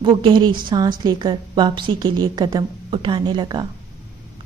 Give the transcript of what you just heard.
वो गहरी सांस लेकर वापसी के लिए कदम उठाने लगा।